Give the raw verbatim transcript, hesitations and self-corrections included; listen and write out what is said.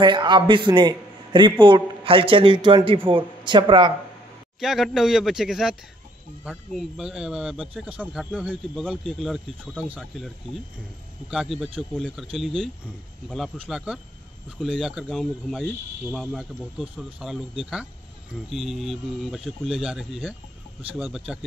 है, आप भी सुने। रिपोर्ट हलचल news twenty four Chhapra. क्या घटना हुई है बच्चे के साथ? बच्चे के साथ घटना हुई कि बगल की एक लड़की, छोटन सा की लड़की, वो कहा कि बच्चे को लेकर चली गई, भला फुसला कर उसको ले जाकर गांव में घुमाई, घुमा घुमा के बहुत सारा लोग देखा कि बच्चे को ले जा रही है। उसके बाद बच्चा के।